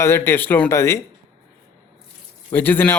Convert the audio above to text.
అదే టేస్ట్లో ఉంటుంది. వెజ్ తినే.